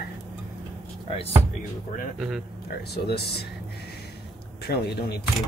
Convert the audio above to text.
Alright, so are you recording it? Mm-hmm. Alright, so this, apparently you don't need to.